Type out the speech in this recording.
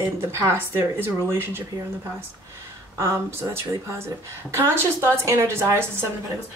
In the past, there is a relationship here in the past. So that's really positive. Conscious thoughts and our desires is the Seven of Pentacles.